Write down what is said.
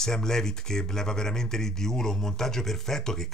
Sam Levitt che leva veramente di culo, un montaggio perfetto che